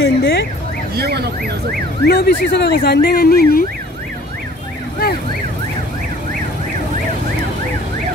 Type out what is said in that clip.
Kende lobi soki ekozala ndenge nini?